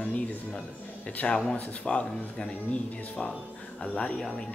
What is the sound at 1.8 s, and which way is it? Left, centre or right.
Speech, left.